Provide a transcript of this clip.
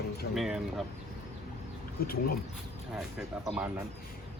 แมนครับ คือถุงลม ใช่เคยประมาณนั้น